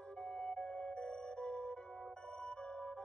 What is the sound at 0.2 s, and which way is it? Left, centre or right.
Music, left.